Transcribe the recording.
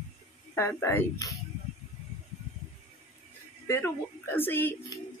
Tatay. Pero kasi.